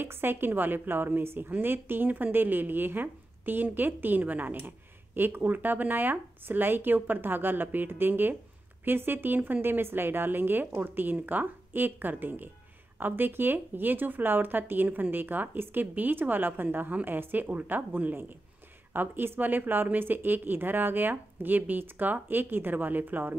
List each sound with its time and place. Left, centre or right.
0.0 s a woman's voice: right